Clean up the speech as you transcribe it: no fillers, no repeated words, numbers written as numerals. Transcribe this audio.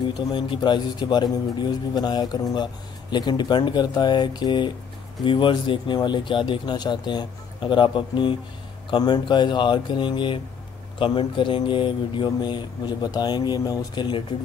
तो मैं इनकी प्राइसेस के बारे में वीडियोस भी बनाया करूँगा, लेकिन डिपेंड करता है कि व्यूवर्स देखने वाले क्या देखना चाहते हैं। अगर आप अपनी कमेंट का इजहार करेंगे, कमेंट करेंगे वीडियो में, मुझे बताएंगे, मैं उसके रिलेटेड।